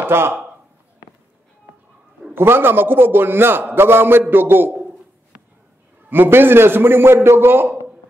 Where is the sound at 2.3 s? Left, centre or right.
Right.